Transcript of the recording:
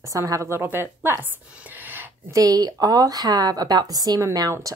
Some have a little bit less. They all have about the same amount